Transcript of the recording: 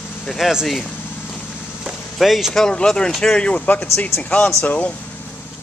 It has the beige colored leather interior with bucket seats and console.